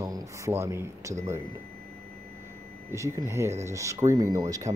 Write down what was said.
Fly Me to the Moon. As you can hear, there's a screaming noise coming.